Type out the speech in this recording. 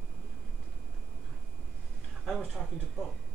I was talking to both.